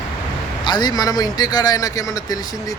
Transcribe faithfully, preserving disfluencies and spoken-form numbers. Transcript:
అది మనము ఇంటికాడ ఆయనకి ఏమన్నా తెలిసింది.